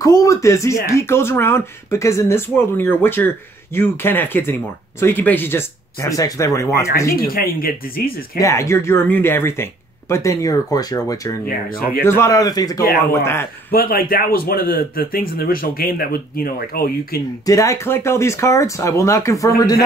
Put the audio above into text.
Cool with this. He goes around because in this world, when you're a Witcher, you can't have kids anymore. So you can basically just have sex with everyone he wants. And I think you can't even get diseases, can you? Yeah, you're immune to everything. But then you're, of course, you're a Witcher, and there's a lot of other things that go along with that. But like that was one of the things in the original game that would, you know, like, oh, you can. Did I collect all these cards? I will not confirm or deny.